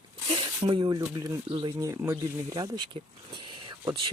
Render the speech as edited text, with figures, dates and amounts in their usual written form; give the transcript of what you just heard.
Мої улюблені мобільні грядочки. От.